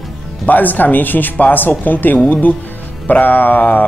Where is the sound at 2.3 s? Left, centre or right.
Left.